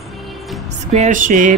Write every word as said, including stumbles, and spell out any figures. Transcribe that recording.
Square shape.